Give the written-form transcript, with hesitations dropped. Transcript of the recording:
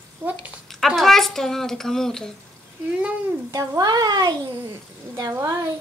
Вот А так. плащ-то надо кому-то. Ну, давай, давай.